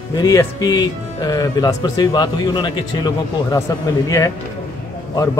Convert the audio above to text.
मेरी एसपी बिलासपुर से भी बात हुई, उन्होंने कि 6 लोगों को हिरासत में ले लिया है और।